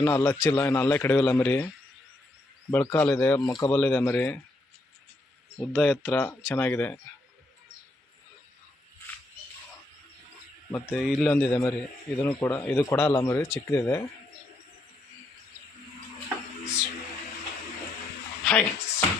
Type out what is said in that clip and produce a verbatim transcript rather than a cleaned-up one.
ಇನ್ನೂ ಅಲ್ಲ ಹಚ್ಚಿಲ್ಲ, ಇನ್ನು ಅಲ್ಲೇ ಕಡಿವಿಲ್ಲ ಮರಿ. ಬೆಳಕಾಲಿದೆ, ಮೊಕ್ಕಬಲ್ಲಿದೆ ಮರಿ. ಉದ್ದ ಎತ್ತರ ಚೆನ್ನಾಗಿದೆ. ಮತ್ತು ಇಲ್ಲೊಂದಿದೆ ಮರಿ, ಇದನ್ನು ಕೂಡ ಇದು ಕೊಡಲ್ಲ ಮರಿ, ಚಿಕ್ಕದಿದೆ. ಹೈ.